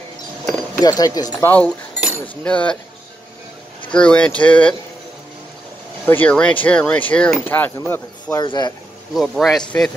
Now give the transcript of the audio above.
You got to take this bolt, this nut, screw into it, put your wrench here and wrench here, and you tighten them up. It flares that little brass fifth.